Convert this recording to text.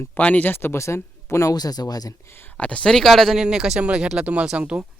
पाणी जास्त बसन, पुन्हा ऊसाचं वाजन. आता सरी काढायचा निर्णय कशामुळे घेतला तुम्हाला सांगतो.